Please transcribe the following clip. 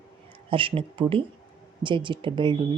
ಅರ್ಶಿಣದ ಪುಡಿ, ಜಜ್ಜಿಟ್ಟ ಬೆಳ್ಳುಳ್ಳಿ.